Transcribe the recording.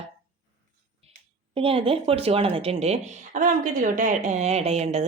അപ്പോൾ ഞാനിത് പൊടിച്ച് കൊണ്ടുവന്നിട്ടുണ്ട്. അപ്പോൾ നമുക്കിതിലോട്ട് ആഡ് ചെയ്യേണ്ടത്.